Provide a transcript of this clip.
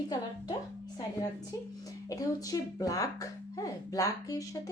এই কালারটা সাইডে রাখছি। এটা হচ্ছে ব্ল্যাক, হ্যাঁ, ব্ল্যাকের সাথে।